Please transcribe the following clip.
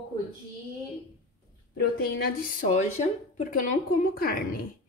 Um pouco de proteína de soja, porque eu não como carne.